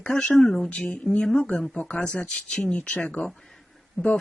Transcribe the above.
Każę ludzi, nie mogę pokazać ci niczego, bo